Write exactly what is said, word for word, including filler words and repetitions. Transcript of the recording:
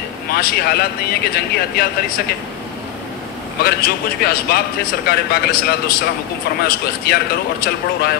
माशी हालात नहीं है कि जंगी हथियार खरीद सके, मगर जो कुछ भी असबाब थे सरकार पाक अलैहिस्सलाम हुक्म फरमाया उसको इख्तियार करो और चल पड़ो राह।